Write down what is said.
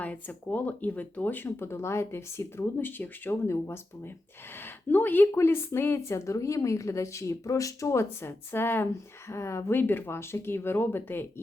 Це коло, і ви точно подолаєте всі труднощі, якщо вони у вас були. Ну і колісниця, дорогі мої глядачі, про що це? Це вибір ваш, який ви робите.